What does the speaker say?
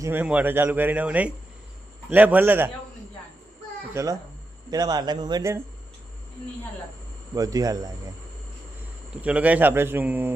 મેં મોટર ચાલુ કરીને આવું નહીં. લે ભલે તા. ચલો, પેલા માટલા ઉમેર દે ને, બધું હાલ લાગે. તો ચલો ગાઈસ, આપણે શું.